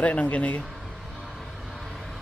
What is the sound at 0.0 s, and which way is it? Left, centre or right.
Speech, left.